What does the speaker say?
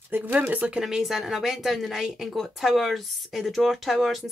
The room is looking amazing, and I went down the night and got towers, the drawer towers and